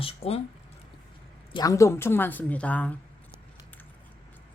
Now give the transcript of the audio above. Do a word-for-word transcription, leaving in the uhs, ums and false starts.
맛있고 양도 엄청 많습니다.